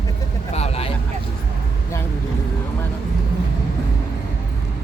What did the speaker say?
เปล่าไร ย่างดูดีๆมากๆเนาะ